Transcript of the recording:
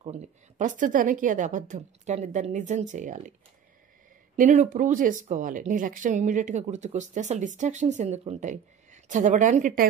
ప్రస్తుతానికి అది అబద్ధం, కానీ దాన్ని నిజం చేయాలి. నిన్ను నువ్వు ప్రూవ్ చేసుకోవాలి. నీ లక్ష్యం ఇమీడియట్గా గుర్తుకొస్తే అసలు డిస్ట్రాక్షన్స్ ఎందుకు ఉంటాయి? చదవడానికి టైం.